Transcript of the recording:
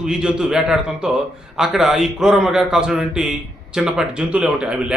ఈ జంతువు వేటాడటంతో అక్కడ ఈ క్రూర మృగాలకు కావాల్సినటువంటి చిన్నపాటి జంతువులు ఏముంటాయి అవి.